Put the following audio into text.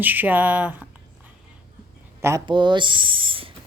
Siya. Tapos,